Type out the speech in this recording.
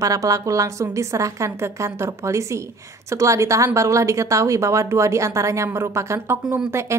Para pelaku langsung diserahkan ke kantor polisi. Setelah ditahan, barulah diketahui bahwa dua diantaranya merupakan oknum TNI.